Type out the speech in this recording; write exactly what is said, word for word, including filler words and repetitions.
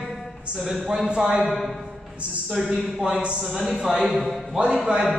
seven point five, this is thirteen point seven five multiplied